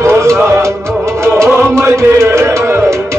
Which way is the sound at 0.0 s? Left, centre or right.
Right.